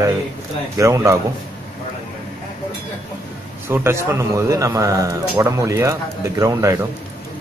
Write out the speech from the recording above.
Ground ஆகும். So touch பண்ணும்போது நம்ம உடம்பு வழியாக இந்த கிரவுண்ட் ஆகிடும்.